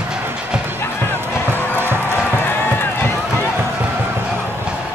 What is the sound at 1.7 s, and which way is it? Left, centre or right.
Music, right.